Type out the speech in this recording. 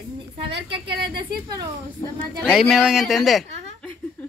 Saber qué quieres decir, pero ahí me van a entender. Ajá.